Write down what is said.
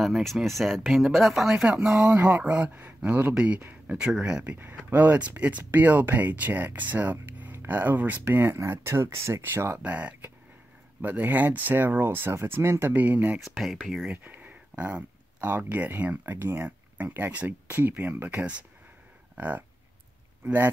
That makes me a sad panda, but I finally found Gnaw and Hot Rod and a little bee and Trigger Happy. Well, it's bill paycheck, so I overspent and I took Sixshot back. But they had several, so if it's meant to be next pay period, I'll get him again and actually keep him because that's